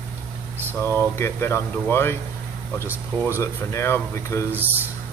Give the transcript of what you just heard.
So I'll get that underway. I'll just pause it for now because